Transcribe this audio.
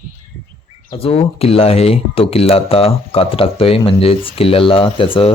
हा जो किल्ला आहे तो किल्ला आता कात टाकतोय, म्हणजेच किल्ल्याला त्याचं.